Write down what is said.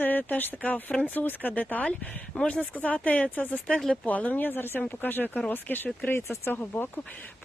Теж така французька деталь. Можна сказати, це застигле полум'я. Зараз я вам покажу, яка розкіш відкриється з цього боку.